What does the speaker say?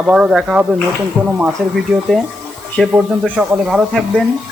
আবারও দেখা হবে নতুন কোনো মাছের ভিডিওতে। সে পর্যন্ত সকলে ভালো থাকবেন।